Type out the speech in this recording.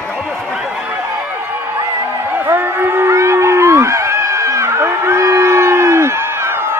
Allez, Mimi! Allez, Mimi!